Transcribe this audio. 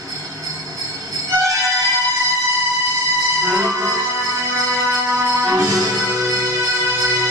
(no speech)